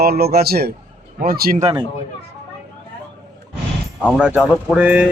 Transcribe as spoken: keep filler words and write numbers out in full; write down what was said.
লোক আছে, কোনো চিন্তা নেই। আমরা যাদবপুরে।